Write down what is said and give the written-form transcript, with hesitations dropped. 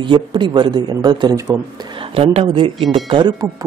எப்படி வருது என்பதை தெரிஞ்சுப்போம். ரெண்டாவது, இந்த கருப்பு